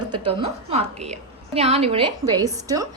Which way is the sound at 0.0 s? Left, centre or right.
Centre.